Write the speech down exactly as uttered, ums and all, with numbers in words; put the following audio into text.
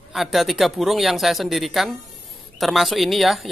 Ada tiga burung yang saya sendirikan, termasuk ini ya.